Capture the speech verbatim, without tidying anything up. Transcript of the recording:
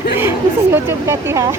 Sa YouTube ka, tiha.